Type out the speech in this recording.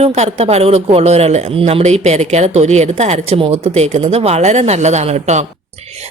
കറുത്ത പാടുകളൊക്കെ ഉള്ളവരാണ് നമ്മുടെ ഈ പേരക്കയുടെ തൊലി എടുത്ത് അരച്ച് മുഖത്ത് തേക്കുന്നത് വളരെ നല്ലതാണ് കേട്ടോ.